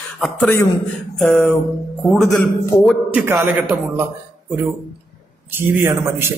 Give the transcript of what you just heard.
അത്രയും കൂടുതൽ പോറ്റ് കാലഘട്ടമുള്ള ഒരു ജീവിയാണ് മനുഷ്യൻ.